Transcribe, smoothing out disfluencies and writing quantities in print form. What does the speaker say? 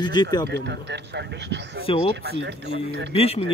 1.7 объемдо. Все опции, 5000.